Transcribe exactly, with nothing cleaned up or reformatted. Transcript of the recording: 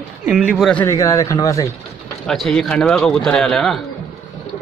इमलीपुरा से लेकर आए थे, खंडवा से। अच्छा, ये खंडवा कबूतर है ना।